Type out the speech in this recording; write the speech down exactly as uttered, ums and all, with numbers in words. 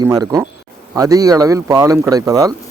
அதிகமாக இருக்கும். அதிக அளவில் பாலும் கிடைப்பதால்.